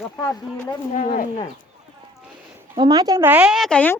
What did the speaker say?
ขภาพดีและมีเงินน่ะ บ่มาจังไดก็ยัง